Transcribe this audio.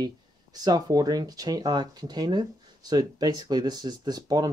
Self-watering container. So basically this bottom